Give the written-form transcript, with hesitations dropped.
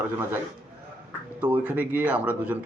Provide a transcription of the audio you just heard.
জন যাই। তো ওইখানে গিয়ে আমরা দুজনকে।